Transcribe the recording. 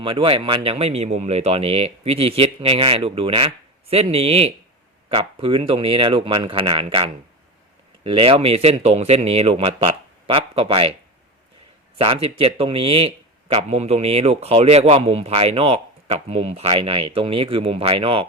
มาด้วยมันยังไม่มีมุมเลยตอนนี้ วิธีคิดง่ายๆ ลูกดูนะ เส้นนี้ กับพื้นตรงนี้นะลูกมันขนานกัน แล้วมีเส้นตรงเส้นนี้ลูกมาตัดปั๊บเข้าไป 37 ตรงนี้กับมุมตรงนี้ลูกเขาเรียกว่ามุมภายนอกกับมุมภายใน ตรงนี้คือมุมภายนอก